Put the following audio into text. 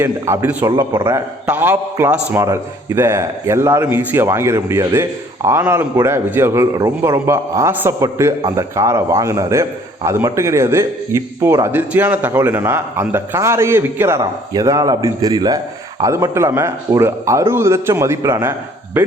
அப்படின்னு சொல்லப்படுற top class model. இதை எல்லாரும் ஈஸியாக வாங்கிட முடியாது. ஆனாலும் கூட விஜய் அவர்கள் ரொம்ப ரொம்ப ஆசைப்பட்டு அந்த காரை வாங்கினார். அது மட்டும் கிடையாது, இப்போ ஒரு அதிர்ச்சியான தகவல் என்னென்னா, அந்த காரையே விற்கிறாராம். எதனால் அப்படின்னு தெரியல. அது மட்டும் இல்லாமல் ஒரு 60 லட்சம் மதிப்பிலான.